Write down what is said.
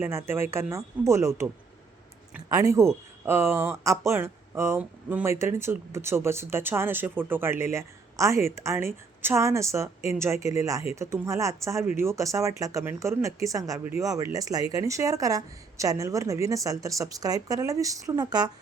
नातेवाईकांना बोलवतो. आणि हो, आपण मैत्रिणीसोबतसुद्धा छान असे फोटो काढलेले आहेत आणि छान असं एन्जॉय केलेलं आहे. तर तुम्हाला आजचा हा व्हिडिओ कसा वाटला कमेंट करून नक्की सांगा. व्हिडिओ आवडल्यास लाईक आणि शेअर करा. चॅनलवर नवीन असाल तर सबस्क्राईब करायला विसरू नका.